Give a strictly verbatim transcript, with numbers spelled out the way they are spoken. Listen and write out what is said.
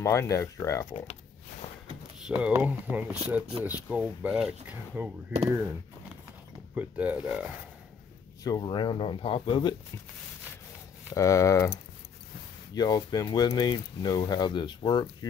My next raffle. So let me set this gold back over here and put that uh, silver round on top of it. Uh, y'all's been with me, know how this works.